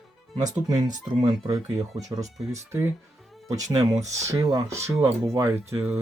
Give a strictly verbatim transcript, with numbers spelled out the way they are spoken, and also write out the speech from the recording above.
Наступний інструмент, про який я хочу розповісти, почнемо з шила. Шила бувають.